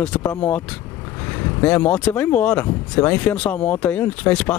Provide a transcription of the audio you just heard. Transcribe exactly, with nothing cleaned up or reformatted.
Pra moto. Né? Moto você vai embora. Você vai enfiando sua moto aí onde tiver espaço.